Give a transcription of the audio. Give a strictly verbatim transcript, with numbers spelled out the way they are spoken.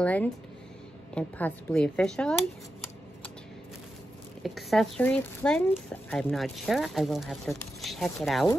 Lens and possibly a fisheye. Accessory lens, I'm not sure. I will have to check it out.